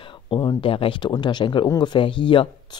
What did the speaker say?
Und der rechte Unterschenkel ungefähr hier.